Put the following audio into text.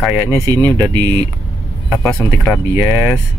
Kayaknya sih ini udah di suntik rabies.